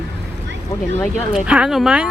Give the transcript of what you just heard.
โอ้เห็นไว้เยอะเลย หาหน่อไม้